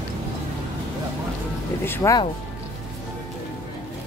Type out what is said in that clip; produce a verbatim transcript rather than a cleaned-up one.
Dit is wauw.